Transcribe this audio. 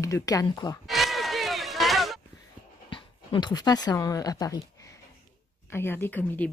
De Cannes, quoi. On ne trouve pas ça à Paris. Regardez comme il est